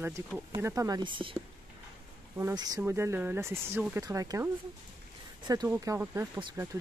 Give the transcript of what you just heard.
La déco, il y en a pas mal ici. On a aussi ce modèle, là c'est 6,95 €. 7,49 € pour ce plateau.